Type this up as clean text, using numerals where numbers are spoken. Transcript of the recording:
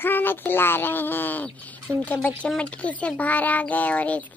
खाना खिला रहे हैं। इनके बच्चे मटकी से बाहर आ गए और इसकी।